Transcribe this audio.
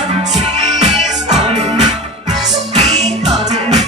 Trees wanted to be haunted.